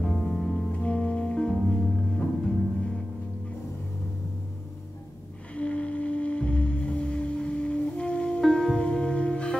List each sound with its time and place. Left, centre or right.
0.0 s music: centre
0.7 s music: left
5.5 s music: left
8.4 s music: centre